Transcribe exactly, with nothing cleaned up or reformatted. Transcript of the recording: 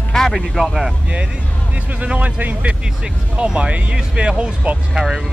Cabin you got there. Yeah, this, this was a nineteen fifty-six Comma. It used to be a horse box carrier with